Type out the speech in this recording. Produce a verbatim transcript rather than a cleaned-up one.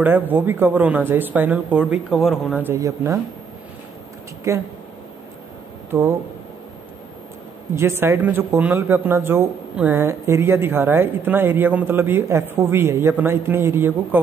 है वो भी कवर होना चाहिए, स्पाइनल कॉर्ड भी कवर होना चाहिए अपना, ठीक है। तो ये साइड में जो कॉर्नर पे अपना जो एरिया दिखा रहा है, इतना एरिया को मतलब ये F O V है, ये अपना इतने एरिया को कवर।